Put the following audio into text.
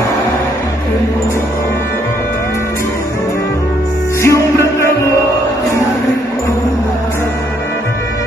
Siempre te voy a recordar.